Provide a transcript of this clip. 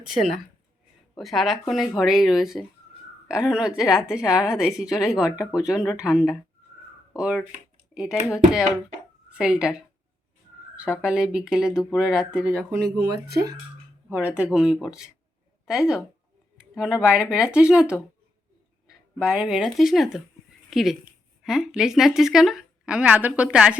হচ্ছে না, ও সারাক্ষণ এই ঘরেই রয়েছে। কারণ হচ্ছে রাতে সারা রাত এসি চলে, এই ঘরটা প্রচণ্ড ঠান্ডা। ওর এটাই হচ্ছে ওর শেল্টার। সকালে, বিকেলে, দুপুরে, রাত্রিরে যখনই ঘুমাচ্ছে ঘরেতে ঘুমিয়ে পড়ছে, তাই তো? এখন আর বাইরে বেরাচ্ছিস না তো? বাইরে বেরোচ্ছিস না তো? কী রে, হ্যাঁ, লেজ নাড়ছিস কেন? আমি আদর করতে আসি।